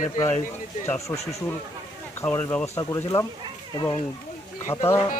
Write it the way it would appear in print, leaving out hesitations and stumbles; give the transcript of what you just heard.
প্রায় 400 শিশুর খাবারের ব্যবস্থা করেছিলাম এবং খাতা।